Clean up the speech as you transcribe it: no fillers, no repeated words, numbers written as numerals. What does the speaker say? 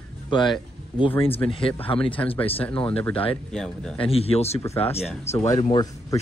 But Wolverine's been hit how many times by Sentinel and never died? Yeah. And he heals super fast. Yeah. So why did Morph push